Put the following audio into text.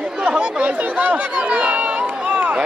應該去埋先啦。